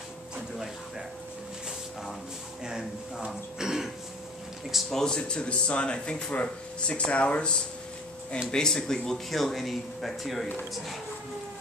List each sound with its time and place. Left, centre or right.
2.6 s speech: centre
4.8 s speech: centre